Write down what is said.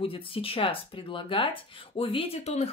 Будет сейчас предлагать, увидит он их.